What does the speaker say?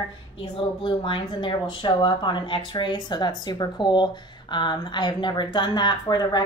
These little blue lines in there will show up on an x-ray, so that's super cool. I have never done that for the